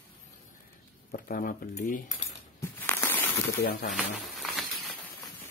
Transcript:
Pertama beli di toko yang sama.